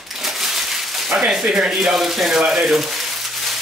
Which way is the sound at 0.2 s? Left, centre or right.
Centre.